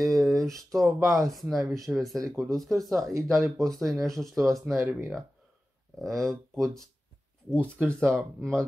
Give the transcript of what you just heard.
Što vas najviše veseli kod Uskrsa i da li postoji nešto što vas nervira kod Uskrsa, mada